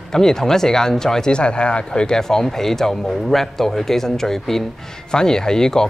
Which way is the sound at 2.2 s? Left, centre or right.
Centre.